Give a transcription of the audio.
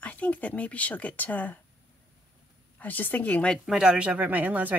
I think that maybe she'll get to, I was just thinking, my daughter's over at my in-laws right